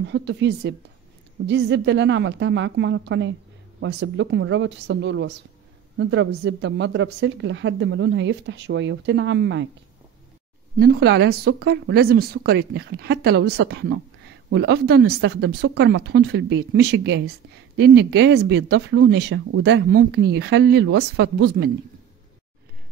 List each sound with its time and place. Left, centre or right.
0.0 s speech: right
10.8 s speech: right